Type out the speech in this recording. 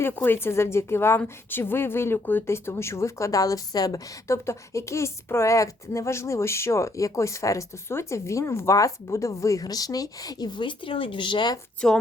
Вилікується завдяки вам, чи ви вилікуєтесь, тому що ви вкладали в себе. Тобто якийсь проект, неважливо, що якої сфери стосується, він у вас буде виграшний і вистрілить вже в цьому.